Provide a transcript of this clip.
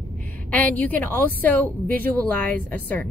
And you can also visualize a certain